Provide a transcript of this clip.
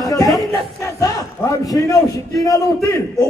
كاين الناس كازا. مشينا وشدينا لوطيل.